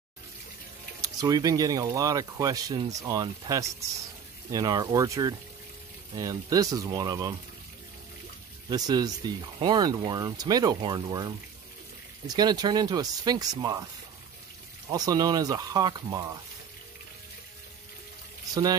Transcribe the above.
So we've been getting a lot of questions on pests in our orchard, and this is one of them. This is the horned worm, tomato hornworm. It's going to turn into a sphinx moth, also known as a hawk moth. So now